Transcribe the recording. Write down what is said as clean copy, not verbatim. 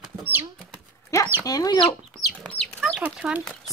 Yeah, in we go. I'll catch one.